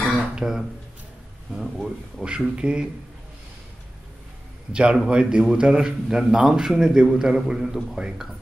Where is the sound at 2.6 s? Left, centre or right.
Right.